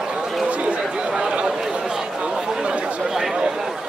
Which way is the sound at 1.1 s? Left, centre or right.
Right.